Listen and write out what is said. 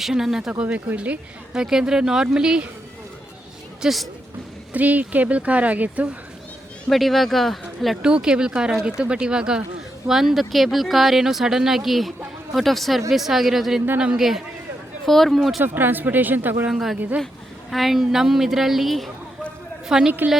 ಅನ್ನು ತಗೋಬೇಕು ಇಲ್ಲಿ, ಯಾಕೆಂದರೆ normally just three cable car ಆಗಿತ್ತು, ಬಟ್ ಇವಾಗ, ಅಲ್ಲ, two cable car ಆಗಿತ್ತು, ಬಟ್ ಇವಾಗ ಒಂದು ಕೇಬಲ್ ಕಾರ್ ಏನೋ ಸಡನ್ನಾಗಿ out of service ಆಗಿರೋದ್ರಿಂದ ನಮಗೆ four modes of transportation ತಗೊಳಂಗಾಗಿದೆ. And ನಮ್ಮ ಇದರಲ್ಲಿ ಫನಿಕ್ಯುಲರ್.